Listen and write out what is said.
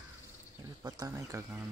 अरे पता नहीं का गाना।